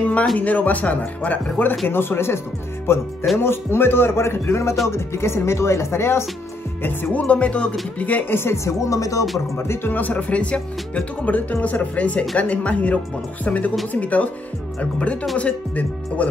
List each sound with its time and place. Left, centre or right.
0.4 s speech: left
6.8 s speech: left
7.2 s speech: left
9.6 s speech: left
9.9 s speech: left